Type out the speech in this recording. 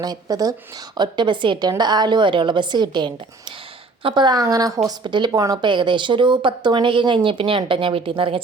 ഇപ്പോൾ ഇത് ഒറ്റ ബസ് കിട്ടിയിട്ടുണ്ട്, ആലുവ വരെയുള്ള ബസ് കിട്ടിയിട്ടുണ്ട്. അപ്പോൾ അങ്ങനെ ഹോസ്പിറ്റലിൽ പോകണപ്പോൾ ഏകദേശം ഒരു 10 മണിയൊക്കെ കഴിഞ്ഞ പിന്നെയാണ് കേട്ടോ ഞാൻ വീട്ടിൽ നിന്ന് ഇറങ്ങി.